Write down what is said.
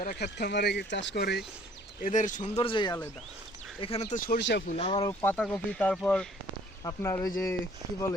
যারা ক্ষেত খামারে চাষ করে এদের সৌন্দর্যই আলাদা। এখানে তো সরিষা ফুল, আবার পাতাকপি, তারপর আপনার ওই যে কি বলে।